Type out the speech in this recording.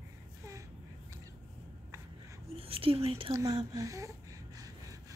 What else do you want to tell Mama?